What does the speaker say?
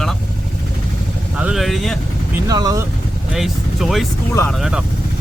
അത് കഴിഞ്ഞ് പിന്നുള്ളത് ചോയ്സ് സ്കൂളാണ് കേട്ടോ.